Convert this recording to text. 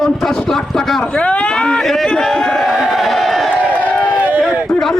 50 লাখ টাকার একটি গাড়ি।